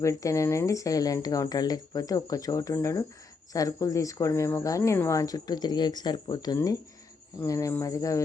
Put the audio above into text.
పెడితేనేనండి సైలెంట్గా ఉంటాడు, లేకపోతే ఒక్క చోటు ఉండడు. సరుకులు తీసుకోవడమేమో కానీ నేను వాని చుట్టూ తిరిగేకి సరిపోతుంది. ఇంకా నెమ్మదిగా.